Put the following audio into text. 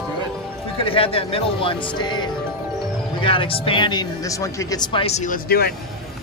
If we could have had that middle one stay. We got expanding. This one could get spicy. Let's do it.